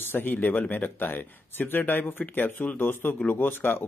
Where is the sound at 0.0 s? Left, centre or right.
Left.